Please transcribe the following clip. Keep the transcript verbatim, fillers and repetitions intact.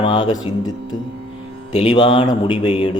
சிந்தித்து தெளிவான முடிவை எடு.